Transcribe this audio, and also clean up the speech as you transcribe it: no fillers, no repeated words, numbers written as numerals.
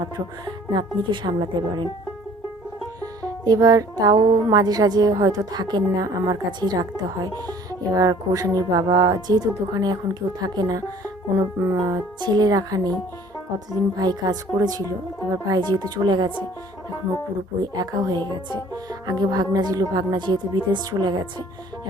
মাত্র নাতনিকে সামলাতে পারেন। এবার তাও মাঝে সাঝে হয়তো থাকেন না, আমার কাছেই রাখতে হয়। এবার কৌশানীর বাবা যেহেতু দোকানে এখন কেউ থাকে না, কোনো ছেলে রাখা নেই, কতদিন ভাই কাজ করেছিল, এবার ভাই যেহেতু চলে গেছে, এখন ও পুরোপুরি একা হয়ে গেছে। আগে ভাগনা ছিল, ভাগনা যেহেতু বিদেশ চলে গেছে,